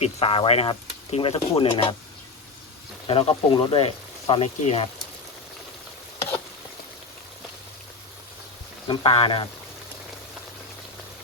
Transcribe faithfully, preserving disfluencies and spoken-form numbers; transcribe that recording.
ปิดฝาไว้นะครับ ทิ้งไว้สักครู่หนึ่งนะครับ แล้วเราก็ปรุงรสด้วยซอสแม็กกี้นะครับ น้ำปลานะครับ